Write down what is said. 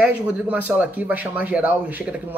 Rodrigo Marcelo aqui, vai chamar geral, já chega aqui no